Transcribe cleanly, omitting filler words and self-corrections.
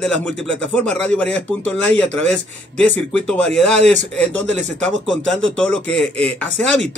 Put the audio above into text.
De las multiplataformas radiovariedades.online y a través de Circuito Variedades, en donde les estamos contando todo lo que hace Hábitat.